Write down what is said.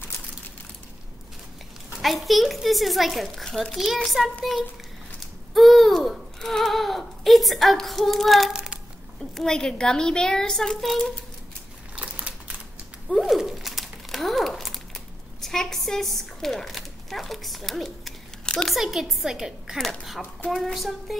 I think this is like a cookie or something. Ooh, it's a cola, like a gummy bear or something. Ooh, oh, Texas corn. That looks yummy. Looks like it's like a kind of popcorn or something.